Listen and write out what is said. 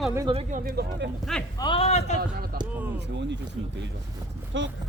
안 된다, 뺏기면 안 된다. 아, 짧았다. 방금 세원이 줬으면 되게 좋았을 것 같은데.